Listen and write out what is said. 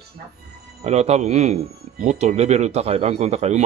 あれは多分、もっとレベル高い、ランクの高い馬。